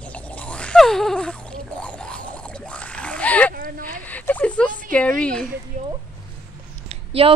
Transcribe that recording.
This is so scary. Yo,